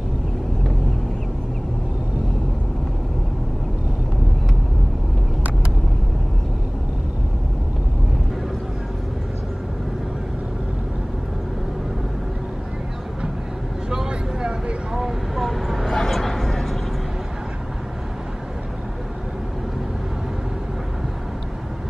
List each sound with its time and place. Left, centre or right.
13.8 s vehicle: centre
15.0 s vehicle: centre
16.0 s chatter: centre